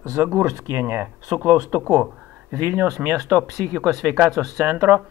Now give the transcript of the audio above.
Zagurskienė su klaustuku, Vilniaus miesto psichikos sveikatos centro.